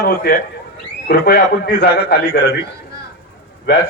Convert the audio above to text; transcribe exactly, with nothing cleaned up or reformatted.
होते, कृपया आपण ती जागा खाली करावी. व्यास.